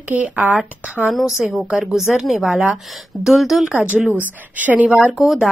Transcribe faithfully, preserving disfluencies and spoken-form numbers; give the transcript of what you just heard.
के आठ थानों से होकर गुजरने वाला दुलदुल का जुलूस शनिवार को।